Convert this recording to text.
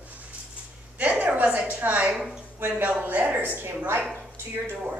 Then there was a time when mail letters came right to your door.